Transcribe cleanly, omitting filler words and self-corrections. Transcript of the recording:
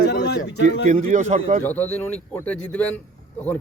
কেন্দ্রীয় সরকার যতদিন উনি কোর্টে জিতবেন তখন।